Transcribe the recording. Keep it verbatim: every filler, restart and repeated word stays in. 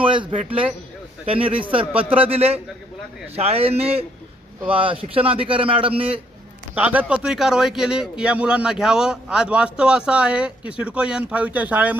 वेळेस भेटले, त्यांनी रितसर पत्र दिले. शाळेंनी वा- शिक्षणाधिकारी मॅडमनी कागदपत्री कारवाई केली की या मुलांना घ्यावं. आज वास्तव असं आहे की सिडको एन फाईव्हच्या शाळेमध्ये.